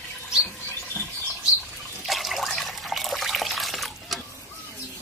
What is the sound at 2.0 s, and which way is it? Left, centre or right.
Water, centre.